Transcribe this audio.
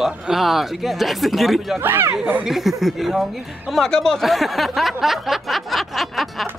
हाँ, ठीक है, जैसे गिरी। जाके ये खाऊंगी, ये खाऊंगी, माँ का बॉस।